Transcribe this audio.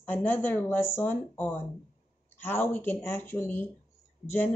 Another lesson on how we can actually generate.